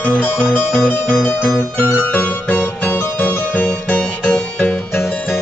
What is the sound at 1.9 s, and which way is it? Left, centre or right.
Music, left.